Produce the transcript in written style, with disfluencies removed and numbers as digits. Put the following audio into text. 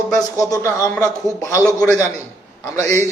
অভ্যাস কতটা আমরা খুব ভালো করে জানি। আমরা এই।